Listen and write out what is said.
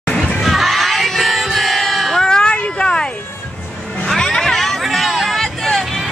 Hi, Boo Boo! Where are you guys?